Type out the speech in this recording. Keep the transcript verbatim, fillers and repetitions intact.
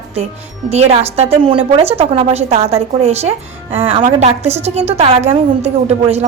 দিয়ে রাস্তাতে মনে পড়েছে, তখন আবার সে তাড়াতাড়ি করে এসে আমাকে ডাকতে এসেছে, কিন্তু তার আগে আমি ঘুম থেকে উঠে পড়েছিলাম।